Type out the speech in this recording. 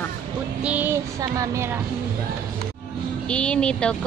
Putih sama merah muda. Ini toko.